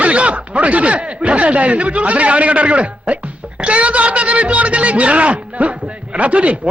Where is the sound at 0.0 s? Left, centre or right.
Right.